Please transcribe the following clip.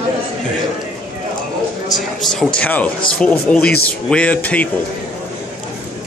This hotel is full of all these weird people.